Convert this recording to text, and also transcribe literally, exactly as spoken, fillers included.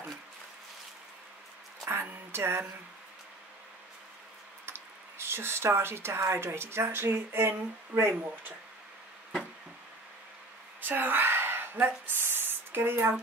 And um, it's just started to hydrate. It's actually in rainwater. So let's get it out.